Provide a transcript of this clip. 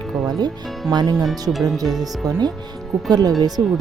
Morning అంతా శుభ్రం చేసేసుకొని కుక్కర్లో వేసి.